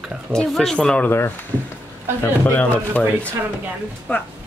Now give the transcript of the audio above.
Okay, well, fish one out of there and put it on the plate. Cut them again. What?